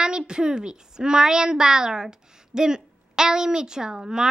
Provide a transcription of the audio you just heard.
Purvis, Marian Ballard, Ellie Mitchell,